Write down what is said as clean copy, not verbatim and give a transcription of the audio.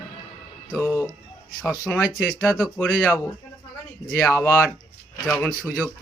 তো সবসময় চেষ্টা তো করে যাব যে আবার যখন সুযোগ।